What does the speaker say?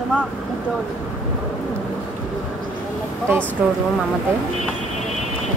এটা store room আমাদের।